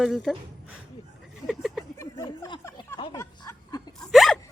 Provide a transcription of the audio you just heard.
వదులుతా.